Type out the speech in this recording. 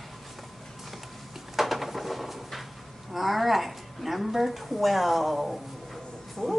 All right, number 12.